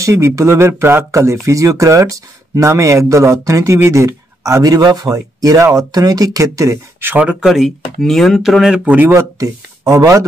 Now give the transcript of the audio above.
বিপ্লবের প্রাককালে ফিজিওক্র্যাটস নামে একদল অর্থনীতিবিদের আবির্ভাব হয়। এরা অর্থনৈতিক ক্ষেত্রে সরকারি নিয়ন্ত্রণের পরিবর্তে অবাধ